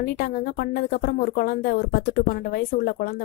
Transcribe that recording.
பண்ணிட்டாங்கங்க. பண்ணதுக்கப்புறம் ஒரு குழந்தை, ஒரு 10 to 12 வயசு உள்ள குழந்தை.